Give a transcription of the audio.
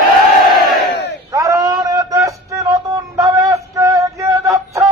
কারণ এ দেশটি নতুন ভাবে আজকে এগিয়ে যাচ্ছে।